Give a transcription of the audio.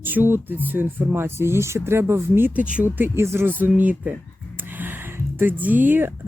Чути цю інформацію. Її ще треба вміти чути і зрозуміти. Тоді.